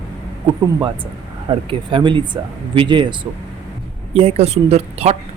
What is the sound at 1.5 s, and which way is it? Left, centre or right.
Speech, centre.